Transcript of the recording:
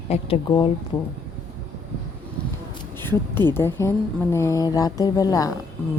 একটা গল্প। সত্যি দেখেন, মানে রাতের বেলা।